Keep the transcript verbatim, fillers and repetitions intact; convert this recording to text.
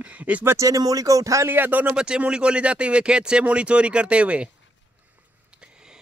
इस बच्चे ने मूली को उठा लिया। दोनों बच्चे मूली को ले जाते हुए खेत से मूली चोरी करते हुए।